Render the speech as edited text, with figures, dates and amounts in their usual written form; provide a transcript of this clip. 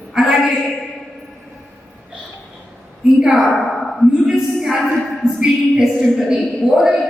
అలాగే ఇంకా uterus cancer screening test ఉంటుంది. ఓరల్.